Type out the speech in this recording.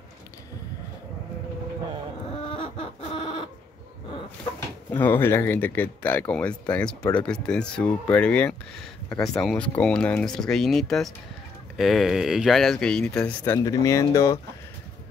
Hola gente, ¿qué tal? ¿Cómo están? Espero que estén súper bien. Acá estamos con una de nuestras gallinitas. Ya las gallinitas están durmiendo.